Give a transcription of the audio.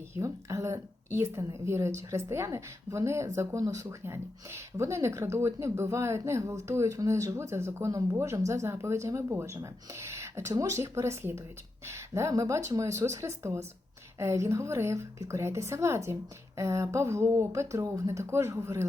Але істинні віруючі християни, вони законослухняні. Вони не крадуть, не вбивають, не гвалтують, вони живуть за законом Божим, за заповідями Божими. Чому ж їх переслідують? Да, ми бачимо, Ісус Христос. Він говорив: "Підкоряйтеся владі". Павло, Петро, вони також говорили.